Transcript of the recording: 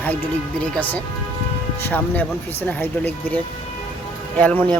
Hydraulic break আছে, সামনে এবং পিছনে hydraulic brake, aluminium.